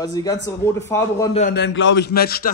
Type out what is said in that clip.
Also die ganze rote Farbe runter und dann, glaube ich, matcht das.